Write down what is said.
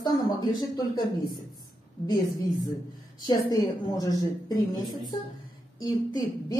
Могли жить только месяц без визы. Сейчас ты можешь жить 3 месяца, и ты без